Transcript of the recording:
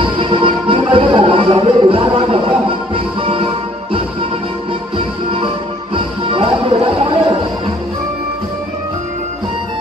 Xin mời tất cả các giáo viên chúng ta ra khỏi. Đấy, tay.